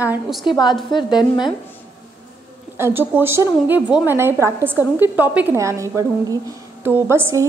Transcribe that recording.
And उसके बाद फिर then मैं जो क्वेश्चन होंगे वो मैं नए प्रैक्टिस करूँगी, टॉपिक नया नहीं पढ़ूँगी। तो बस यही।